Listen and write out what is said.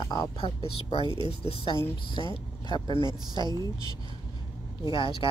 All-purpose spray is the same scent, peppermint sage. You guys got